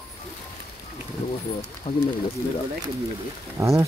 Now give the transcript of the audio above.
이거 확인해 보겠습니다.